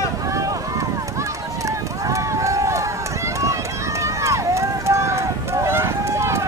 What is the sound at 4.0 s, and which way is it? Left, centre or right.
Run, right.